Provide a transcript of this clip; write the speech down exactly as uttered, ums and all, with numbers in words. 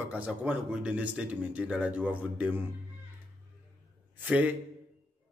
Kasa kuba nokulidde ne statement endala gye wavuddemu. Ffe.